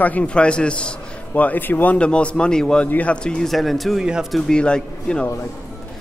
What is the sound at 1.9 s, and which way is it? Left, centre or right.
Speech, centre.